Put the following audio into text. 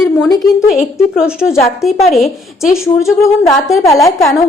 মনে কিন্তু একটি প্রশ্ন জাগতেই পারে যে সূর্যগ্রহণ রাতের বেলায় কেন?